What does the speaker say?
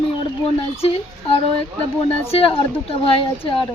আমি ওর বোন আছি, আরও একটা বোন আছে, আর দুটো ভাই আছে আরও।